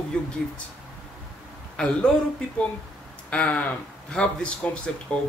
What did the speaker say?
Your gift. A lot of people have this concept of